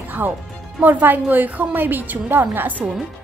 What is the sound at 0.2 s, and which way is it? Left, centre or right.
A woman's voice, right.